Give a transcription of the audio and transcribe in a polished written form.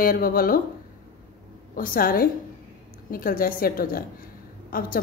Air bubble हो वो सारे निकल जाए, सेट हो जाए। अब।